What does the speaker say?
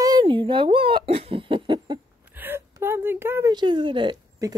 you know what? Planting cabbages in it. Because